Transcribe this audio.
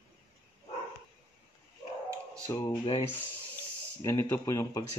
So guys, ganito po yung pag